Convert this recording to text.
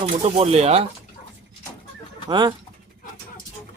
முட்டை போடலையா? ஆ.